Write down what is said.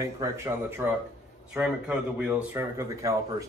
Paint correction on the truck, ceramic coated the wheels, ceramic coated the calipers.